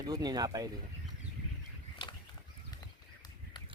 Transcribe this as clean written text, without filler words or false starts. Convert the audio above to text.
દૂધની ના પાડી છે.